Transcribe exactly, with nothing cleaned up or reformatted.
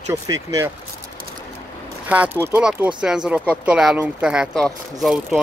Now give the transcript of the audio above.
Hátsó féknél. Hátul tolatószenzorokat találunk tehát az autón.